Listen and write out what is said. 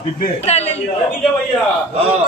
ले लीजिए। भैया।